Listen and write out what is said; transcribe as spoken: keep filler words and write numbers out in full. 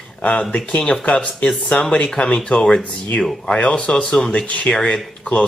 Uh, the King of Cups is somebody coming towards you. I also assume the Chariot close.